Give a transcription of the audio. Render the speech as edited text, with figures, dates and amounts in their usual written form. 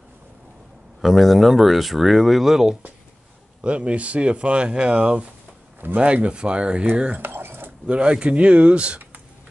I mean, the number is really little. Let me see if I have a magnifier here that I can use.